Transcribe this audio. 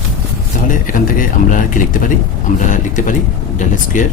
তাহলে এখান থেকে আমরা কি লিখতে পারি? আমরা লিখতে পারি ডেল স্কোয়ার।